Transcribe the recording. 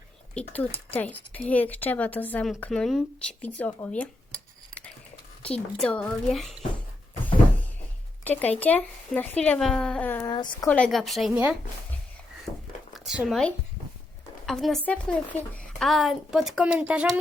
I tutaj pyk, trzeba to zamknąć, widzowie. Kidzowie. Czekajcie, na chwilę was kolega przejmie. Trzymaj. A w następnym film, a pod komentarzami.